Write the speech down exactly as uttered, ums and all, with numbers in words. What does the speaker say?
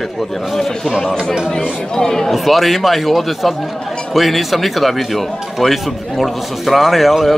Godina nisam puno naroda vidio. U stvari ima ih ovde sad koji nisam nikada vidio, koji su možda sa strane, ali.